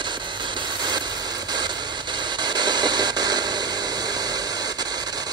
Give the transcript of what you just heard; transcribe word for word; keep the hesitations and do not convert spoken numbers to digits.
(no speech)